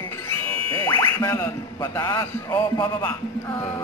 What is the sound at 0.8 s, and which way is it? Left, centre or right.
A man's voice, centre.